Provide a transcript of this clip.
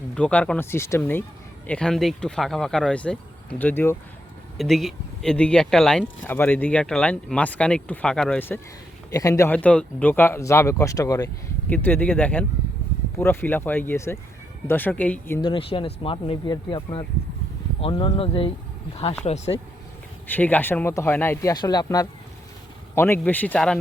ঢোকার কোনো সিস্টেম নেই, এখান দিয়ে একটু ফাঁকা ফাঁকা রয়েছে, যদিও এদিকে এদিকে একটা লাইন, আবার এদিকে একটা লাইন, মাঝখানে একটু ফাঁকা রয়েছে, এখান দিয়ে হয়তো ঢোকা যাবে কষ্ট করে, কিন্তু এদিকে দেখেন পুরো ফিল আপ হয়ে গিয়েছে। দর্শক, এই ইন্দোনেশিয়ান স্মার্ট নেপিয়ারটি আপনার অন্যান্য যেই ঘাস রয়েছে সেই ঘাসের মতো হয় না, এটি আসলে আপনার অনেক বেশি চারা।